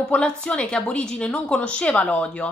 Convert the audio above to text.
Popolazione che aborigine non conosceva l'odio.